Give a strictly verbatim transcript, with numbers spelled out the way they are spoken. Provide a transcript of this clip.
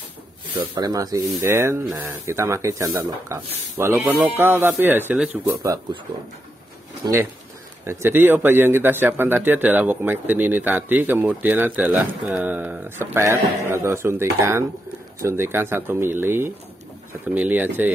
Dorpernya masih inden. Nah, kita pakai jantan lokal. Walaupun lokal tapi hasilnya juga bagus kok. Oke. Nah, jadi obat yang kita siapkan tadi adalah Wormectin ini tadi, kemudian adalah eh, sepet atau suntikan, suntikan satu mili, satu mili aja ya.